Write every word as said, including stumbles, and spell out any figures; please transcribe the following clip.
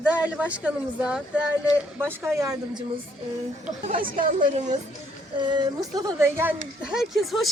Değerli başkanımıza, değerli başkan yardımcımız, e, başkanlarımız, e, Mustafa Bey, yani herkes hoş.